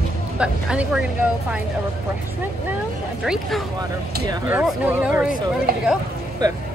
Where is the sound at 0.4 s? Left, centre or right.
Centre.